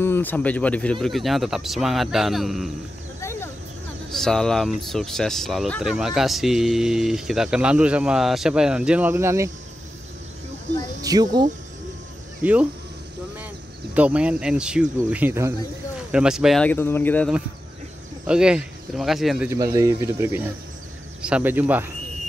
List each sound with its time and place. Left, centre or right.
0.0 s speech: centre
3.2 s a sound: centre
4.1 s speech: centre
11.0 s speech: centre
13.9 s speech: centre
18.2 s speech: centre